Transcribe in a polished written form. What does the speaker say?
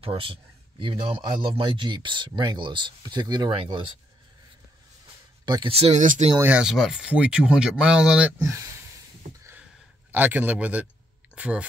Person, even though I love my Jeeps, Wranglers, particularly the Wranglers. But considering this thing only has about 4,200 miles on it, I can live with it for